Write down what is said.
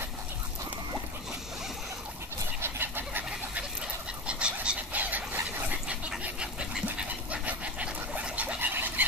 (no speech)